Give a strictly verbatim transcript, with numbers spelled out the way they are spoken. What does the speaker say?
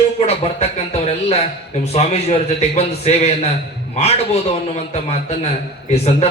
ಕೂಡ ಬರ್ತಕ್ಕಂಥವರೆಲ್ಲ ನಿಮ್ಮ ಸ್ವಾಮೀಜಿಯವರ ಜೊತೆಗೆ ಬಂದು ಸೇವೆಯನ್ನ ಮಾಡಬಹುದು ಅನ್ನುವಂತ ಮಾತನ್ನ ಈ ಸಂದರ್ಭ.